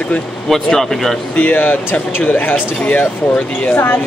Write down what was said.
What's dropping drastically? The temperature that it has to be at for the.